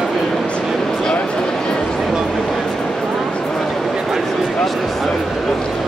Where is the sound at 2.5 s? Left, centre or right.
Centre.